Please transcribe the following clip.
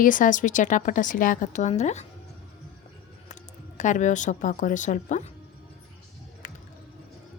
ಈಗ ಸಾಸ್ವೆ ಚಟಾಪಟ ಸಿಡ್ಯಾಕತ್ತು ಅಂದ್ರೆ ಕರಿಬೇವು ಸೊಪ್ಪು ಹಾಕೋರಿ ಸ್ವಲ್ಪ.